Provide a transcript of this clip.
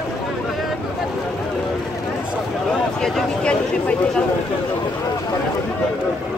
Il y a deux week-ends où j'ai pas été là.